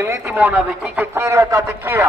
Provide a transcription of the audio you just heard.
Τη μοναδική και κύρια κατοικία.